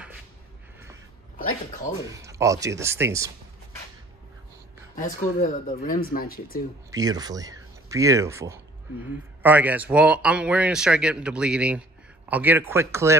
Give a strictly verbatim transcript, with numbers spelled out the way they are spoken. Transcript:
I like the color. Oh, dude, this thing's That's cool. The, the rims match it too. Beautifully. Beautiful. Mm-hmm. All right, guys. Well, I'm, we're gonna start getting to bleeding. I'll get a quick clip.